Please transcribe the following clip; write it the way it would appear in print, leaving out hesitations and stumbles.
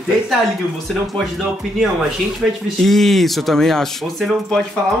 Detalhe, você não pode dar opinião, a gente vai te vestir. Isso, eu também acho. Você não pode falar